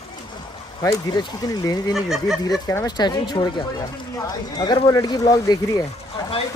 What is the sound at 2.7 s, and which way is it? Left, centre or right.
Speech, centre.